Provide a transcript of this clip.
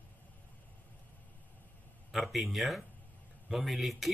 Artinya, memiliki